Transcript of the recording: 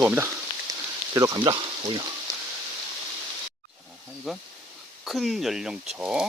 옵니다. 계속 갑니다. 오이는. 자, 이건 큰 연령초.